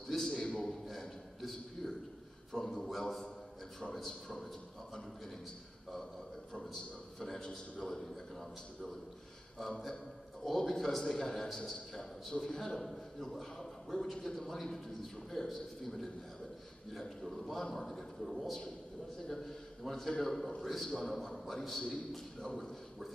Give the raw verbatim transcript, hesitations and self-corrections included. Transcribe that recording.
Disabled and disappeared from the wealth and from its, from its underpinnings, uh, uh, from its uh, financial stability, economic stability. Um, all because they had access to capital. So if you had a, you know, how, where would you get the money to do these repairs? If FEMA didn't have it, you'd have to go to the bond market, you'd have to go to Wall Street. They want to take a, they want to take a, a risk on a, on a muddy city, you know, with, where